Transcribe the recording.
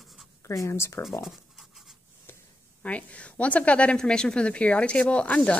grams per mole. All right, once I've got that information from the periodic table, I'm done.